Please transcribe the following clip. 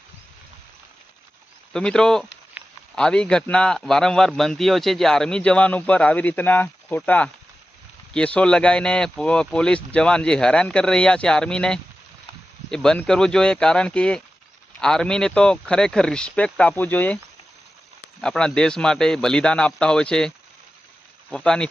તો મિત્રો, આવી ઘટના વારંવાર બનતી હોય છે, જે આર્મી જવાન ઉપર આવી રીતના ખોટા કેસો લગાવીને પોલીસ જવાન જે હેરાન કરી રહ્યા છે આર્મીને, એ બંધ કરવું જોઈએ. કારણ કે આર્મીને તો ખરેખર રિસ્પેક્ટ આપવું જોઈએ. આપણા દેશ માટે બલિદાન આપતા હોય છે, પોતાની.